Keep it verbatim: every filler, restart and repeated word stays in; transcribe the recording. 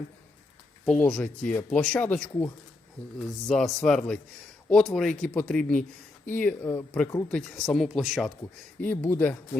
Положить площадочку, засверлить отвори, які потрібні, і е, прикрутить саму площадку. І буде у